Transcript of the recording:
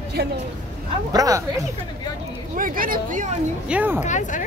Channel. Bruh. Really gonna be on your YouTube We're gonna be on YouTube. Yeah. Guys, I don't.